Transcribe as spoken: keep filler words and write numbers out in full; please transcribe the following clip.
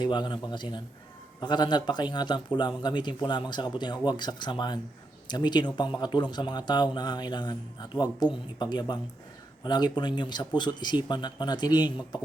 Hiwaga ng Pangasinan. Pakatanda at pakaingatan po lamang, gamitin po lamang sa kabutihan, huwag sa kasamaan. Gamitin upang makatulong sa mga taong nangangailangan at huwag pong ipagyabang. Palagi po ninyong sa puso't isipan at panatilihing magpaku